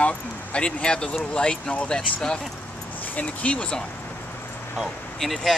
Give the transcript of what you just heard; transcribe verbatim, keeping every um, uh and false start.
And I didn't have the little light and all that stuff. And the key was on. Oh. And it had.